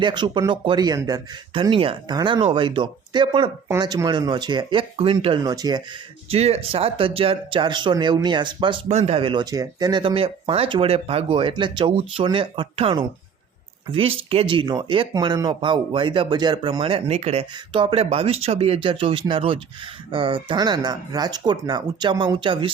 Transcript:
Index ઉપરનો coriander ધનિયા ધાણાનો વાયદો, તે પણ 5 મણનો છે, 1 ક્વિન્ટલનો છે, જે 7490ની આસપાસ બંધ આવેલો છે. તેને તમે 5 વડે ભાગો એટલે 1498 20 કેજીનો એક મણનો ભાવ વાયદા બજાર પ્રમાણે નીકળે. તો આપણે 22/6/2024ના રોજ ધાણાના રાજકોટના ઊંચામાં ઊંચા 20.